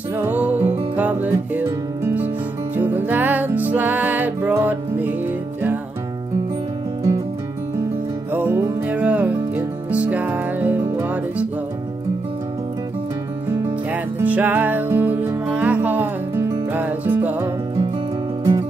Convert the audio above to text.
Snow-covered hills till the landslide brought me down. Oh, mirror in the sky, what is love? Can the child of my heart rise above?